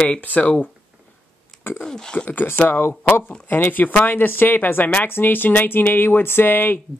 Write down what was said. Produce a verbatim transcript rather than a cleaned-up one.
So, so hope, and if you find this tape, as Imagination nineteen eighty would say,